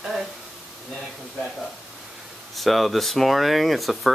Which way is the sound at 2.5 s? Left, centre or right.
Centre.